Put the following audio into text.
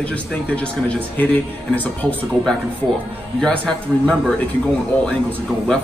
They just think they're just gonna just hit it and it's supposed to go back and forth. You guys have to remember it can go in all angles. It can go left.